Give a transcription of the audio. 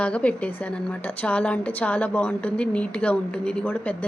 పెట్టేశాను అనమాట. చాలా అంటే చాలా బాగుంటుంది, నీట్గా ఉంటుంది. ఇది కూడా పెద్ద.